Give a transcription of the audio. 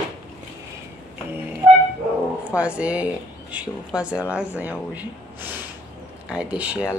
Acho que eu vou fazer a lasanha hoje. Aí deixei a